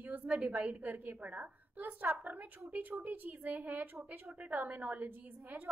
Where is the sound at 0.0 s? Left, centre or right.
Right.